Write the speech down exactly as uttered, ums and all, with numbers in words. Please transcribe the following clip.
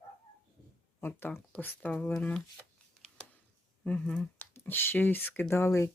Отак поставлено. Угу. Ще й скидали.